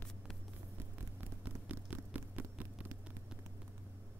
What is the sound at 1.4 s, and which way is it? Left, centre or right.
Vehicle, right.